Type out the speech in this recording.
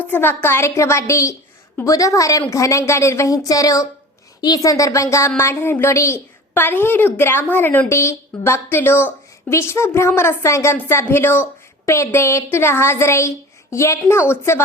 ఉత్సవ కార్యక్రమాన్ని బుధవారం ఘనంగా నిర్వహించారు. ఈ సందర్భంగా మండలంలోని 17 గ్రామాల నుండి భక్తులు, విశ్వబ్రాహ్మణ సంఘం సభ్యులు పెద్ద ఎత్తున హాజరై యజ్ఞ ఉత్సవ.